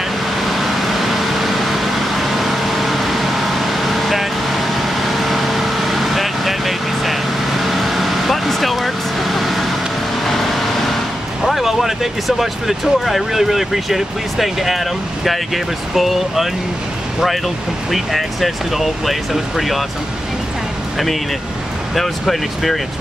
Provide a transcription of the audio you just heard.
That made me sad. Button still works. All right, well, I want to thank you so much for the tour. I really, really appreciate it. Please thank Adam, the guy who gave us full, unbridled, complete access to the whole place. That was pretty awesome. Anytime. I mean, that was quite an experience.